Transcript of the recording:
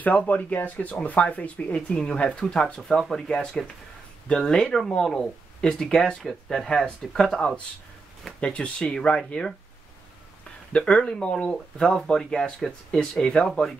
Valve body gaskets on the 5HP18, you have two types of valve body gasket. The later model is the gasket that has the cutouts that you see right here. The early model valve body gasket is a valve body